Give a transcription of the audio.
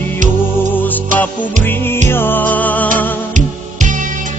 Diyos kapobrian.